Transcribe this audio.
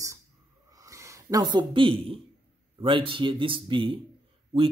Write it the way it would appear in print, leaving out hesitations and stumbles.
Now for B, right here, this B, we